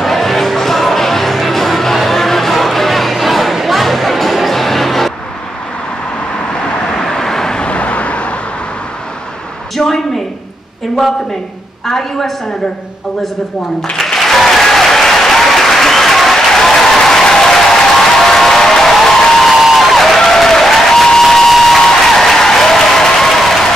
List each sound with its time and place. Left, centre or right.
0.0 s music: centre
2.0 s crowd: centre
3.5 s music: centre
7.0 s vehicle: centre
7.5 s vehicle: left
9.8 s a sound: left
11.8 s a woman's voice: centre
13.9 s applause: centre
18.9 s music: centre
19.7 s a sound: centre
20.2 s applause: centre
21.2 s a sound: centre
21.7 s applause: centre